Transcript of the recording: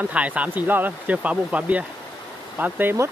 ถ่าย 3-4 รอบแล้วเจอฝาเบียร์ ปลาเตมด